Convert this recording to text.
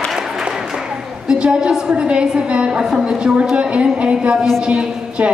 The judges for today's event are from the Georgia NAWGJ.